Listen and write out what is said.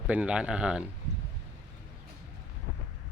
เป็นร้านอาหาร